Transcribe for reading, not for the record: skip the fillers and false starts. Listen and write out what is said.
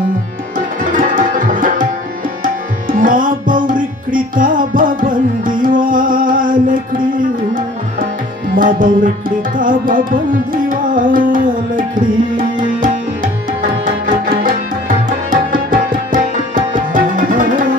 ما به ورک کړي تا به بندیوانه کړي، ما به ورک کړي تا به بندیوانه کړي.